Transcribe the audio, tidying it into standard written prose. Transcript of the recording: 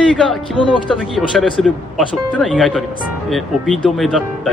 が着物を着た時おしゃれする場所っていうのは意外とあります。帯留めだった。